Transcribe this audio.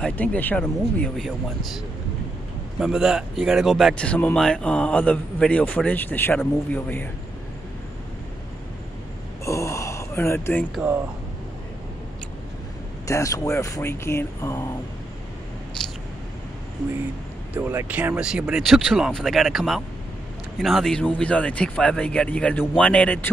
I think they shot a movie over here once. Remember that? You got to go back to some of my other video footage. They shot a movie over here. Oh, and I think that's where freaking there were like cameras here, but it took too long for the guy to come out. You know how these movies are? They take forever. You got to do one edit, two.